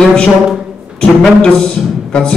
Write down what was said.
They have shown tremendous